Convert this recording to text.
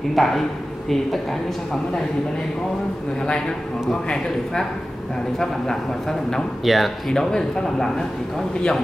Hiện tại thì tất cả những sản phẩm ở đây thì bên em có người Hà Lan á, họ có hai cái liệu pháp là liệu pháp làm lạnh và liệu pháp làm nóng. Thì đối với liệu pháp làm lạnh á, thì có những cái dòng.